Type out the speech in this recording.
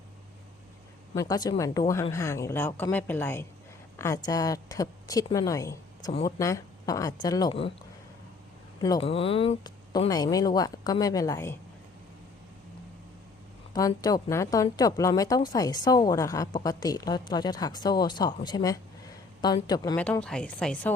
มันก็จะเหมือนดูห่างๆอยู่แล้วก็ไม่เป็นไร อาจจะเถิบชิดมาหน่อย สมมุตินะ เราอาจจะหลงตรงไหนไม่รู้อะก็ไม่เป็นไร ตอนจบนะ ตอนจบเราไม่ต้องใส่โซ่นะคะ ปกติเราจะถักโซ่2ใช่ไหม ตอนจบเราไม่ต้องใส่โซ่